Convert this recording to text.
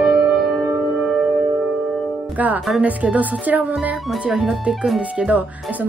があるんですけど、そちらもねもちろん拾っていくんですけど、その